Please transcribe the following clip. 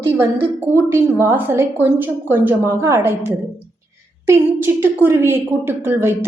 வந்து கூட்டின் வாசலை கொஞ்சம் கொஞ்சமாக அடைத்தது. பின் சிட்டுக்குருவியை கூட்டுக்குள் வைத்து.